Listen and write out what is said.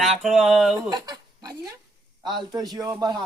લાકડો આવું. હાલ તો શિયો.